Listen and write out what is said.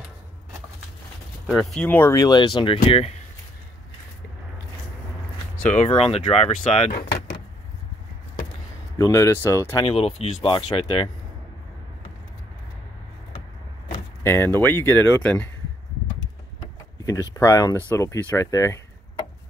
There are a few more relays under here. So over on the driver's side, you'll notice a tiny little fuse box right there. And the way you get it open, you can just pry on this little piece right there.